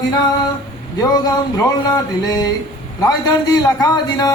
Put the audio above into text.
જેઓ ગામ ધ્રોલના ટીલે રાયધણજી લખાજીના.